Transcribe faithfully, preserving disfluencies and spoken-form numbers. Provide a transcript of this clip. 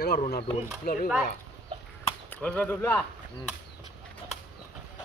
โรนัลโดเราด้วยว่า โรนัลโดละ อืม。